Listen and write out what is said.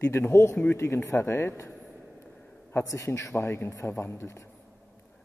Die den Hochmütigen verrät, hat sich in Schweigen verwandelt.